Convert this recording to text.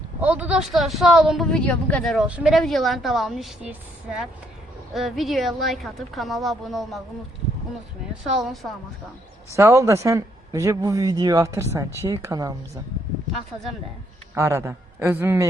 Oldu dostlar, sağ olun. Bu video bu qədər olsun. Belə videoların davamını istəyirsinizsə, videoya like atıb kanala abunə olmağı unutmayın. Sağ olun, salamat qalın. Sağ ol da sən bu video atırsan ki kanalımıza. Atacağım da. Arada. Özün.